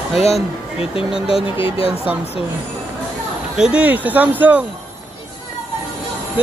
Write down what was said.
Ayan, titingnan daw ni KD ang Samsung. KD, sa Samsung!